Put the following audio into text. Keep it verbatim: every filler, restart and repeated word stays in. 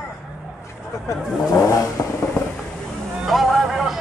Don't have your